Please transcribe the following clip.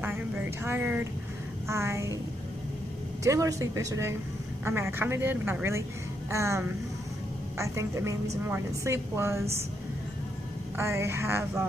I am very tired. I didn't go to sleep yesterday. I mean, I kind of did, but not really. I think the main reason why I didn't sleep was I have